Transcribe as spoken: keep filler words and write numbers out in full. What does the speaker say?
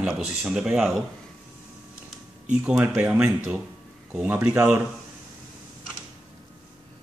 En la posición de pegado y con el pegamento, con un aplicador.